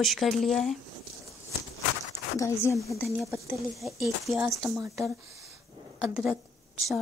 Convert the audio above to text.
Wash कर लिया है। गाइस ये हमने धनिया पत्ता लिया है, एक प्याज, टमाटर, अदरक।